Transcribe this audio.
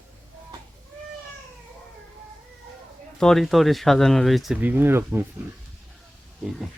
তরে তরে সাজানো রয়েছে বিভিন্ন রকমের ফুল। এই যে।